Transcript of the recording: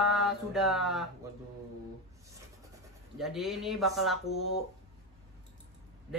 Sudah. Waduh. Jadi ini bakal aku.